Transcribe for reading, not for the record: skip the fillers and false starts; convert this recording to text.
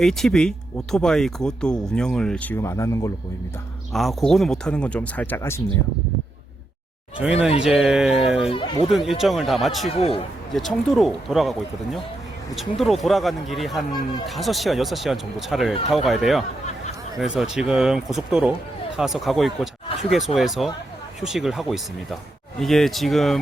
ATV 오토바이 그것도 운영을 지금 안 하는 걸로 보입니다. 아, 그거는 못 하는 건 좀 살짝 아쉽네요. 저희는 이제 모든 일정을 다 마치고 이제 청두로 돌아가고 있거든요. 청두로 돌아가는 길이 한 5시간, 6시간 정도 차를 타고 가야 돼요. 그래서 지금 고속도로 타서 가고 있고 휴게소에서 휴식을 하고 있습니다. 이게 지금